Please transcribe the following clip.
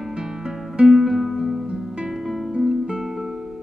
(no speech)